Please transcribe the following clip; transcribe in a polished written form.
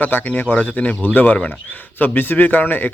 তাকে নিয়ে করা হয়েছে তিনি ভুলতে পারবে না। সো বিসিবির কারণে।